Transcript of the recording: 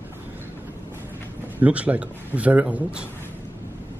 Looks like very old.